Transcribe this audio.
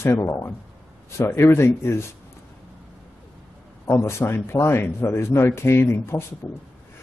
Centreline. So everything is on the same plane, so there's no canting possible.